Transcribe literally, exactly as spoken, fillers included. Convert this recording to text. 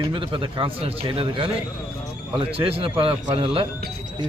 దీని మీద పెద్ద కాన్సన్ట్రేట్ చేయలేదు. కానీ వాళ్ళు చేసిన ప- పనుల్లో ఈ.